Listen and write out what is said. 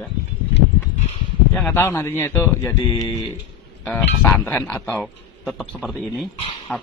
Ya nggak tahu nantinya itu jadi pesantren atau tetap seperti ini.